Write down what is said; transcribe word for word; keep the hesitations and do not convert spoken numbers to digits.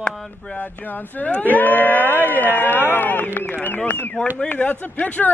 On Brad Johnson. Yeah, yeah. And most importantly, that's a picture.